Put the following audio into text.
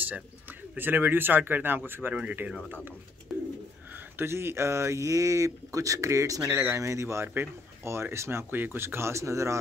है। तो चलिए वीडियो स्टार्ट करते हैं, आपको इसके बारे में डिटेल में बताता हूँ। तो जी ये कुछ क्रेट्स मैंने लगाए हुए हैं दीवार पे और इसमें आपको ये कुछ घास नज़र आ